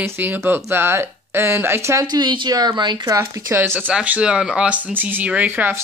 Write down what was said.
Anything about that. And I can't do AJR Minecraft because it's actually on Austin's Easy Raycraft.